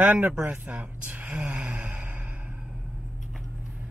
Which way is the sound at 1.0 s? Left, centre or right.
Right.